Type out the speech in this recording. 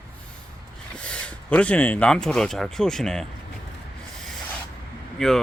어르신이 난초를 잘 키우시네.